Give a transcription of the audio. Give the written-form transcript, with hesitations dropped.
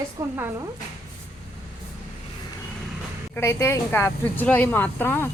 వేసుకుంటున్నాను. ఇక్కడైతే ఇంకా ఫ్రిడ్జ్లో అవి మాత్రం.